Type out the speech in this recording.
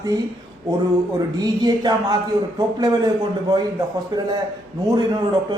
ஒரு டிஜிஹெச்ஆ மாற்றி ஒரு டாப் லெவலுக்கு கொண்டு போய் இந்த ஹாஸ்பிட்டலை 100 200 டாக்டர்.